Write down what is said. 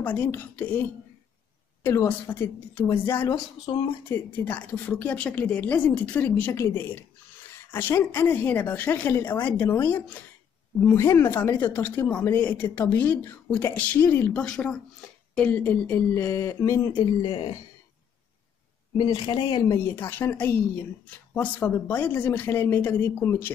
وبعدين تحط إيه الوصفة، توزعي الوصفة ثم تفركيها بشكل دائري. لازم تتفرك بشكل دائري عشان أنا هنا بشغل الأوعية الدموية، مهمة في عملية الترطيب وعملية التبييض وتقشير البشرة من الخلايا الميتة، عشان اي وصفه بتبيض لازم الخلايا الميتة دي تكون متشالة.